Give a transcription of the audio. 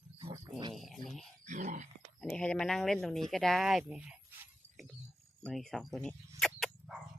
นี่อันนี้ใครจะมานั่งเล่นตรงนี้ก็ได้นี่ค่ะ มืออีกสองตัวนี้